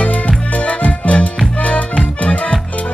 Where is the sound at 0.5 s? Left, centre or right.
Left.